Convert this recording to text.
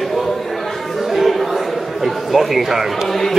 And vlogging time.